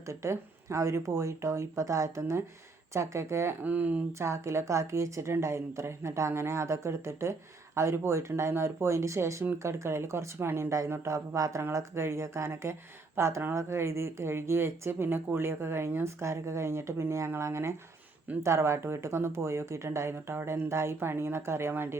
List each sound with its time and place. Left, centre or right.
0.1 s a woman's voice: right
3.6 s speech: right
4.2 s a woman's voice: right